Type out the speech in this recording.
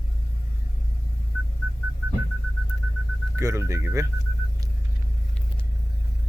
Görüldüğü gibi.